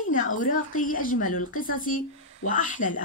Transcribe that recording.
بين أوراقي أجمل القصص وأحلى.